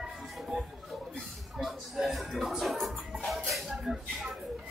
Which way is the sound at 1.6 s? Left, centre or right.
Centre.